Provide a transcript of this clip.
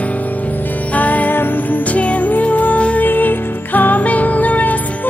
I am continually calming the restless.